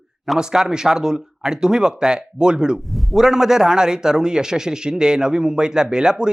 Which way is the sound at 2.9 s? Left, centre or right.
Centre.